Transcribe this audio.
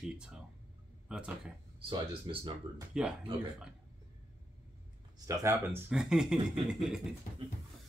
Sheet, so that's okay. So I just misnumbered. Yeah, you're fine. Stuff happens.